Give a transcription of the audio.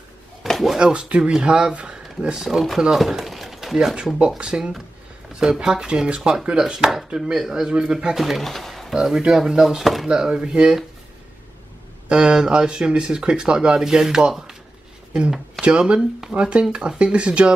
What else do we have? Let's open up the actual boxing. So packaging is quite good actually, I have to admit, that is really good packaging. We do have another sort of letter over here, and I assume this is quick start guide again, but in German, I think this is German.